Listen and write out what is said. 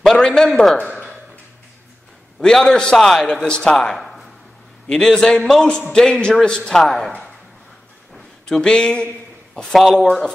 But remember the other side of this time. It is a most dangerous time to be a follower of